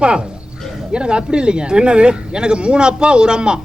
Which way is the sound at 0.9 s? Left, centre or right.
Right.